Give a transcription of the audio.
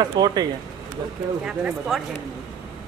Spot है ये। आपका स्पॉट है।